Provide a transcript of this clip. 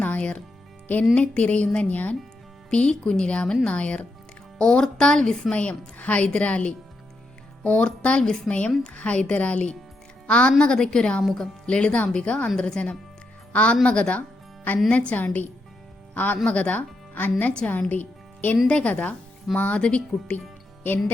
നായർ. എന്നെ തിരയുന്ന ഞാൻ പി കുഞ്ഞിരാമൻ നായർ. ഓർത്താൽ വിസ്മയം ഹൈദരാലി. ഓർത്താൽ വിസ്മയം ഹൈദരാലി. ആത്മകഥയ്ക്കൊരാമുഖം ലളിതാംബിക അന്തർജനം. ആത്മകഥ അന്നചാണ്ടി. ആത്മകഥ അന്നചാണ്ടി. എന്റെ കഥ മാധവിക്കുട്ടി. എന്റെ.